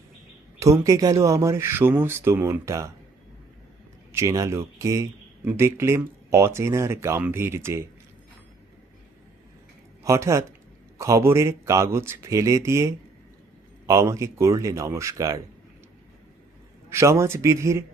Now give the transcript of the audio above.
থমকে গেল আমার সমস্ত মনটা। চেনা লোককে দেখলেম অচেনার গাম্ভীর্যে। হঠাৎ খবরের কাগজ ফেলে দিয়ে আমাকে করলে নমস্কার। সমাজবিধির।